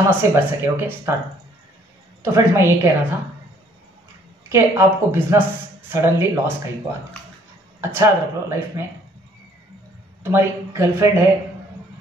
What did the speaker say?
से बच सके। Okay start. तो फ्रेंड्स मैं ये कह रहा था कि आपको business suddenly loss कई बार अच्छा याद रख लो, लाइफ में तुम्हारी गर्लफ्रेंड है।